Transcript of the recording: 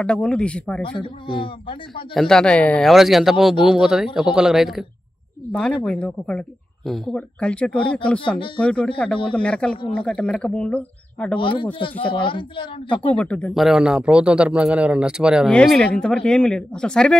అడ్డగోలు తీసి పారేశాడు. ఎంత అంటే యావరేజ్గా ఎంత భూమి పోతుంది ఒక్కొక్కరికి రైతుకి? బాగానే పోయింది ఒక్కొక్కళ్ళకి. ఒక్కొక్కటి కలిసేటోడికి కలుస్తుంది, పోయేటోడికి అడ్డగోలుగా మెరకలకు ఉన్న కట్ట మెరక భూములు అడ్డగోలు పోసుకొచ్చేసారు. వాళ్ళకి తక్కువ పట్టుద్దని. మరి ఏమన్నా ప్రభుత్వం తరపున కానీ ఎవరైనా నష్టపరిహారం? ఏమీ లేదు, ఇంతవరకు ఏమీ లేదు. అసలు సర్వే.